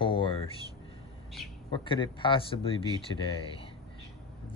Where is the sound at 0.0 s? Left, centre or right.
Centre.